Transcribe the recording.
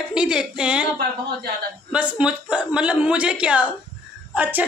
नहीं देखते हैं। पर बहुत ज्यादा। बस मुझ पर, मतलब मुझे क्या अच्छा।